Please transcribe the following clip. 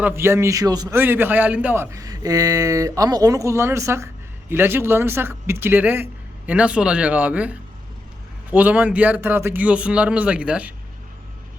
Yemyeşil olsun. Öyle bir hayalim de var. Ama onu kullanırsak, ilacı kullanırsak bitkilere nasıl olacak abi? O zaman diğer taraftaki yosunlarımız da gider.